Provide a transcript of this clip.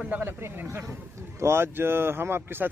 तो आज हम आपके साथ।